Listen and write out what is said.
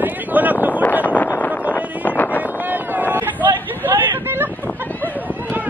Nicolás, que no vas a poder ir. ¡Qué bueno!